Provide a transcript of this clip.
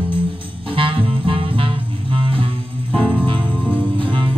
(no speech)